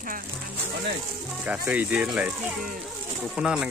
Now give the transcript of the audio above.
गाखोहैदो होनलाय दख'ना।